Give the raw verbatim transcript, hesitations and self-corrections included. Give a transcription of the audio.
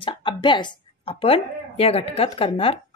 अभ्यास आपण या घटकात करणार.